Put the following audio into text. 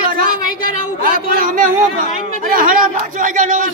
6 વાગ્યાના ઊભા. અમે હું, અરે 5:30 વાગ્યાનો.